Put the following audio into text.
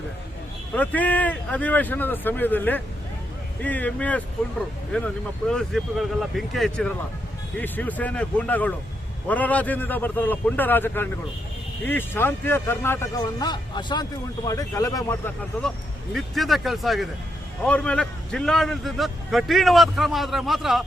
ಪ್ರತಿ ಅಧಿವೇಶನದ ಸಮಯದಲ್ಲಿ ಈ MES ಪುಂಡ್ರು ಏನು ನಿಮ್ಮ ಪೊಲೀಸ್ ಜೀಪುಗಳಿಗೆಲ್ಲ ಬೆಂಕಿ ಹಚ್ಚಿದ್ರಲ್ಲ, ಈ ಶಿವಸೇನೆ ಗೂಂಡಾಗಳು, ಹೊರ ರಾಜ್ಯದಿಂದ ಬರ್ತಾರಲ್ಲ ಪುಂಡ ರಾಜಕಾರಣಿಗಳು, ಈ ಶಾಂತಿಯ ಕರ್ನಾಟಕವನ್ನ ಅಶಾಂತಿ ಉಂಟು ಮಾಡಿ ಗಲಭೆ ಮಾಡ್ತಕ್ಕಂಥದ್ದು ನಿತ್ಯದ ಕೆಲಸ ಆಗಿದೆ. ಅವ್ರ ಮೇಲೆ ಜಿಲ್ಲಾಡಳಿತದಿಂದ ಕಠಿಣವಾದ ಕ್ರಮ ಆದರೆ ಮಾತ್ರ.